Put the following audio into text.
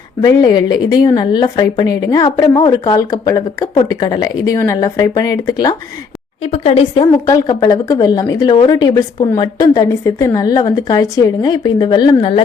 வெள்ளை எள்ளு இதையும் நல்லா ஃப்ரை பண்ணி எடுங்க. அப்புறமா ஒரு 1/4 கப் அளவுக்கு பொட்டுக்கடலை இதையும் நல்லா ஃப்ரை பண்ணி எடுத்துக்கலாம். இப்போ கடைசியாக 3/4 கப் அளவுக்கு வெல்லம், இதில் 1 டேபிள் ஸ்பூன் மட்டும் தண்ணி சேர்த்து நல்லா வந்து காய்ச்சி எடுங்க. இப்போ இந்த வெல்லம் நல்லா